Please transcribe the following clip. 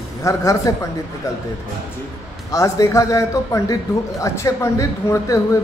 हर घर से पंडित निकलते थे। आज देखा जाए तो अच्छे पंडित ढूंढते हुए।